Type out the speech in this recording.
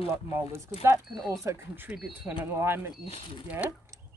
molars, because that can also contribute to an alignment issue, yeah?